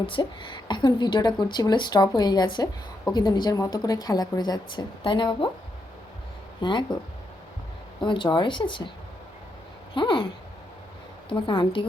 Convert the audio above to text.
করছে। এখন ভিডিওটা করছি বলে স্টপ হয়ে গেছে। ও কিন্তু নিজের মতো করে খেলা করে যাচ্ছে, তাই না বাবা? হ্যাঁ গো, তোমার জ্বর এসেছে? হ্যাঁ, তোমাকে আন্টি।